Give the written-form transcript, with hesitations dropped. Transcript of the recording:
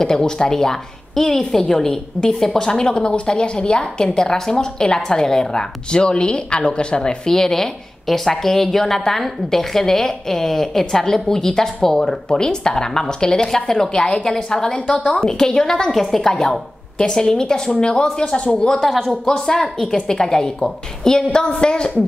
Te gustaría. Y dice Yoli, dice, pues a mí lo que me gustaría sería que enterrásemos el hacha de guerra. Yoli a lo que se refiere es a que Jonathan deje de echarle pullitas por Instagram, vamos, que le deje hacer lo que a ella le salga del toto, que Jonathan que esté callado, que se limite a sus negocios, a sus gotas, a sus cosas y que esté callaico. Y entonces